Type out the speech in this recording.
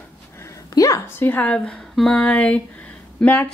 Yeah, so you have my MAC.